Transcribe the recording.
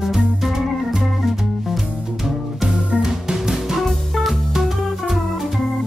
(no speech)